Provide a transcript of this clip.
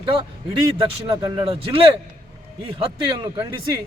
ಇಡೀ ದಕ್ಷಿಣ ಕನ್ನಡ ಜಿಲ್ಲೆ ಈ ಹತ್ಯೆಯನ್ನು ಖಂಡಿಸಿ.